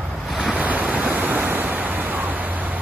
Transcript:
(no speech)